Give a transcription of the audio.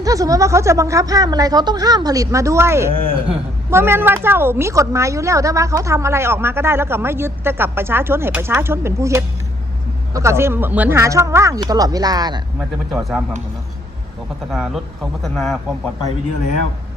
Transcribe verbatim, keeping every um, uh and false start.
ถ้าสมมติว่าเขาจะบังคับห้ามอะไรเขาต้องห้ามผลิตมาด้วย เออ บ่แม่นว่าเจ้ามีกฎหมายอยู่แล้ว แต่ว่าเขาทำอะไรออกมาก็ได้แล้วก็ไม่ยึดแต่กับประชาชนให้ประชาชนเป็นผู้เฮ็ดแล้วก็สิเหมือนหาช่องว่างอยู่ตลอดเวลาน่ะ มันจะมาจอดสามคำหมดแล้วเขาพัฒนารถเขาพัฒนาความปลอดภัยไปเยอะแล้ว